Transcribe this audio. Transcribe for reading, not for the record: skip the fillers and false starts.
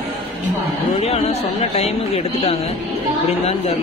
ஒரு வழியாக ஆனால் சொன்ன டைமுக்கு எடுத்துட்டாங்க. எப்படின்னு தான் தெரியல.